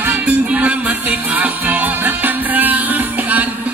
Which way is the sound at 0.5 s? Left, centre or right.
Right.